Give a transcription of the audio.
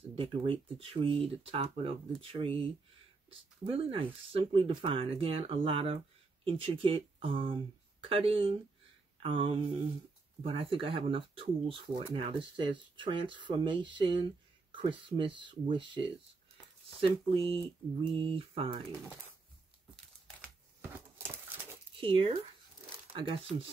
Decorate the tree, the top of the tree. It's really nice, Simply Defined. Again, a lot of intricate cutting, but I think I have enough tools for it now. This says Transformation Christmas Wishes, Simply Refined. Here, I got some